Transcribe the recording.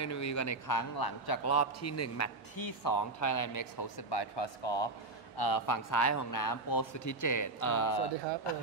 รีวิวกันอีกครั้งหลังจากรอบที่ 1 แมตช์ที่ 2 Thailand Mix hosted by Trust Golf ฝั่งซ้ายของน้ำโปรสุทธิเจต สวัสดีครับ